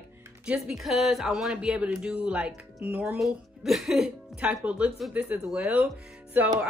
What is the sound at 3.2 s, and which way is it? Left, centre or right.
Speech, centre.